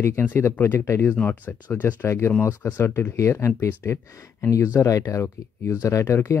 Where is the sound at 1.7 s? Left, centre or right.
Left.